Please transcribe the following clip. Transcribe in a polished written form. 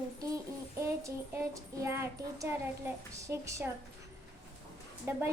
TEACHER, teacher એટલે શિક્ષક.